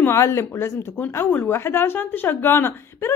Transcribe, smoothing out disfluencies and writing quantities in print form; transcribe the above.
المعلم، ولازم تكون أول واحد علشان تشجعنا.